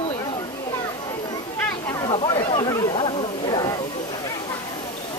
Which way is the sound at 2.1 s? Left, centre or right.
Centre.